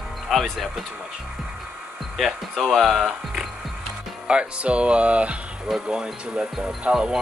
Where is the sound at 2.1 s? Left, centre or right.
Centre.